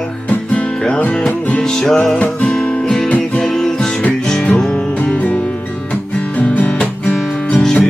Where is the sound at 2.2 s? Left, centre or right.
Left.